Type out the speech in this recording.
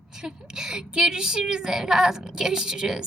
Görüşürüz evladım, görüşürüz.